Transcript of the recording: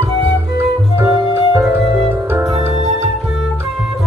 (no speech)